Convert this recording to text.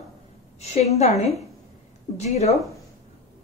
शेंगदाणे, जिरं.